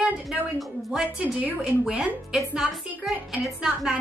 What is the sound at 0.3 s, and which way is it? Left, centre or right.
Speech, centre.